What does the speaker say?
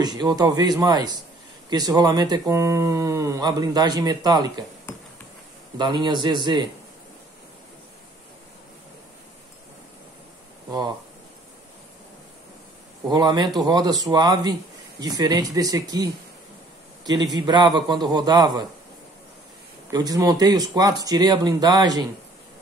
Ou talvez mais, porque esse rolamento é com a blindagem metálica da linha ZZ. Ó. O rolamento roda suave, diferente desse aqui, que ele vibrava quando rodava. Eu desmontei os quatro, tirei a blindagem.